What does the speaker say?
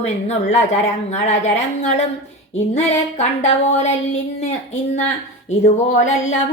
എന്നുള്ള ചരങ്ങളചരങ്ങളും ഇന്നലെ കണ്ട പോലല്ലിന്ന് ഇന്ന് ഇതുപോലല്ല.